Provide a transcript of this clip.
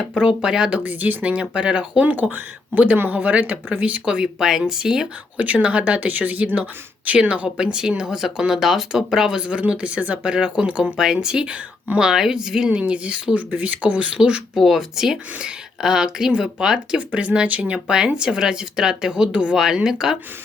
Про порядок здійснення перерахунку будемо говорити про військові пенсії. Хочу нагадати, що згідно чинного пенсійного законодавства право звернутися за перерахунком пенсій мають звільнені зі служби військовослужбовці, крім випадків призначення пенсії в разі втрати годувальника.